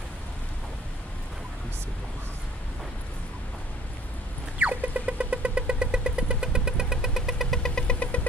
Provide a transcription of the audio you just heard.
Oui, c'est vrai.